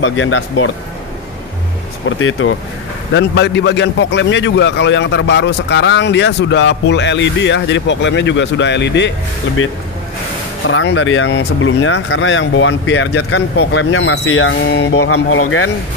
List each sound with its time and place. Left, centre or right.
0.0 s a man's voice: left
2.0 s a man's voice: left
10.7 s a man's voice: left
15.0 s speech: left